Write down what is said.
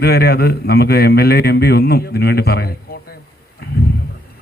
ഇതുവരെ അത് നമുക്ക് MLA MP ഒന്നും ഇതിനുവേണ്ടി പറയാൻ.